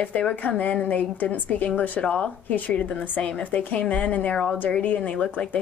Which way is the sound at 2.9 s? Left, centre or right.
Left.